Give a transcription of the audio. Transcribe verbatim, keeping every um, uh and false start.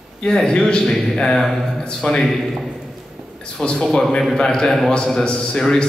Yeah, hugely. Um, it's funny, I suppose football maybe back then wasn't as serious.